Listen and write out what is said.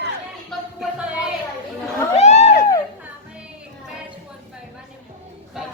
มีต้นกล้วยต้นอ้อยอะไร พาแม่ชวนไปบ้านยายหมอ